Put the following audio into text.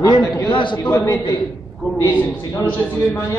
Bien, tu casa, todo. Igualmente, dicen, si no lo reciben mañana.